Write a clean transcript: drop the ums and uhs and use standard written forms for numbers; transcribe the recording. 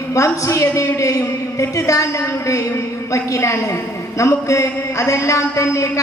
വംശീയതയുടെയും തെറ്റിദ്ധാരണകളുടെയും വക്കിലാണ്. നമുക്ക് അതെല്ലാം തന്നെ.